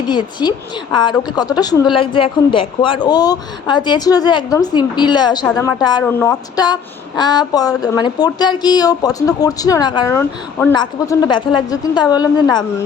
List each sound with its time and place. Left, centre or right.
0.1 s speech: centre